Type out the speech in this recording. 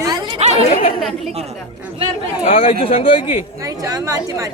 ആ, കഴിച്ചു. ശംഖു കഴിക്ക്. മാറ്റി മാറ്റി.